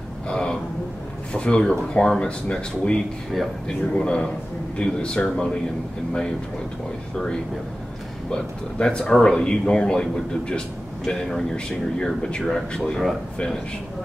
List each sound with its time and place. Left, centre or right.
0.3 s a sound: centre
1.3 s speech: centre
8.3 s speech: centre
11.1 s speech: centre